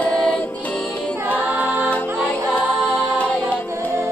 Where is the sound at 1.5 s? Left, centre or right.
Right.